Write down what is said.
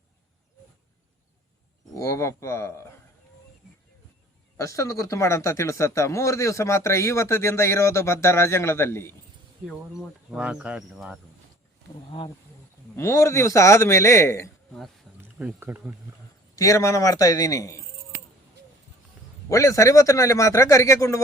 ಓಬಪ್ಪ, ಅಷ್ಟೊಂದು ಗುರುತು ಮಾಡಂತ ತಿಳಿಸತ್ತ. 3 ದಿವಸ ಮಾತ್ರ ಇವತ್ತದಿಂದ ಇರೋದು ಬದ್ಧ ರಾಜಂಗಳದಲ್ಲಿ. 3 ದಿವಸ ಆದಮೇಲೆ ತೀರ್ಮಾನ ಮಾಡ್ತಾ ಇದ್ದೀನಿ. ಒಳ್ಳೆ ಸರಿವತ್ತಿನಲ್ಲಿ ಮಾತ್ರ ಗರಿಗೆ ಕೊಂಡು.